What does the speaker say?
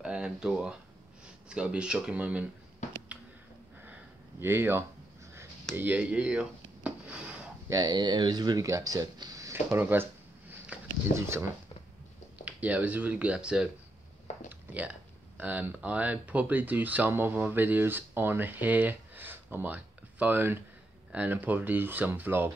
Daughter. It's gotta be a shocking moment. Yeah. Yeah, yeah, yeah. Yeah, it was a really good episode. Hold on, guys. Let's do something. Yeah, it was a really good episode. Yeah. I probably do some of my videos on here, on my phone, and I probably do some vlogs.